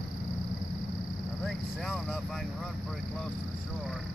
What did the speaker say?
I think it's shallow enough I can run pretty close to the shore.